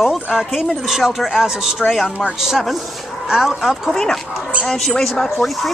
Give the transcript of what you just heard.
Old, came into the shelter as a stray on March 7th out of Covina, and she weighs about 43